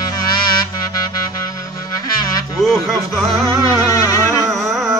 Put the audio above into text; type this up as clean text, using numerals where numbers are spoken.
Ωχ, αυτά.